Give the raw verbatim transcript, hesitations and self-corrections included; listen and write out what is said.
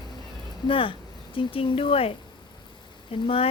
น่ะ จริงๆด้วย เห็นไหม